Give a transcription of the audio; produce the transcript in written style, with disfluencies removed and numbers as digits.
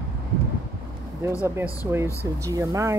Deus abençoe o seu dia mais.